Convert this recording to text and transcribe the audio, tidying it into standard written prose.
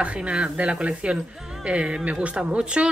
Página de la colección me gusta mucho.